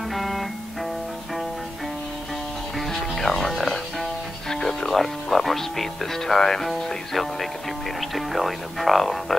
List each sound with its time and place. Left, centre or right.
0.1 s music: centre
2.9 s music: centre
4.6 s speech: centre